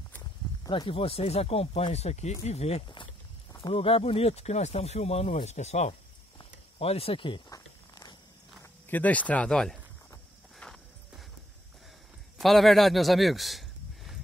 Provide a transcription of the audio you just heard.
Para que vocês acompanhem isso aqui e vê um lugar bonito que nós estamos filmando hoje, pessoal. Olha isso aqui. Aqui da estrada, olha. Fala a verdade, meus amigos.